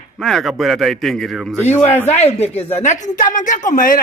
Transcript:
Mai akabwera taitengerero mzake. Iwe azayembekeza nati ntamangeko mahera.